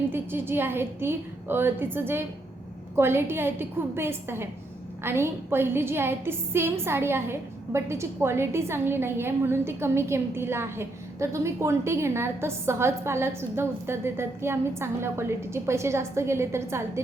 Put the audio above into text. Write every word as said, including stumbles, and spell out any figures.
किमतीची जी आहे ती तिचं जे क्वालिटी आहे ती खूप बेस्ट आहे आणि पहिली जी आहे ती सेम साडी आहे, बट तिची क्वालिटी चांगली नाही आहे, म्हणून ती कमी किमतीला आहे. तर तुम्ही कोणती घेणार? तर सहज पालकसुद्धा उत्तर देतात की आम्ही चांगल्या क्वालिटीची, पैसे जास्त गेले तर चालतील.